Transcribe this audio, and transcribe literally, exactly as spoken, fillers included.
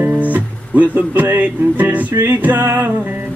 With a blatant disregard.